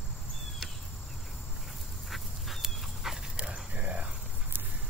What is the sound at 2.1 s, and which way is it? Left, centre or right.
Dog, centre.